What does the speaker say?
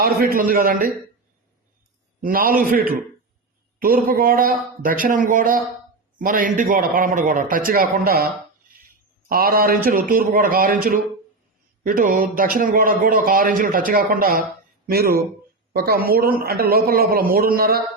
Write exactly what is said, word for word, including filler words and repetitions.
ఆరు ఫీట్లు ఉంది కదండి, నాలుగు ఫీట్లు తూర్పు గోడ, దక్షిణం గోడ, మన ఇంటి గోడ, పడమట గోడ టచ్ కాకుండా ఆరు ఆరు ఇంచులు తూర్పు గోడకు ఆరు ఇంచులు, ఇటు దక్షిణం గోడకు కూడా ఒక ఆరు ఇంచులు టచ్ కాకుండా మీరు ఒక మూడు అంటే లోపల లోపల మూడున్నర.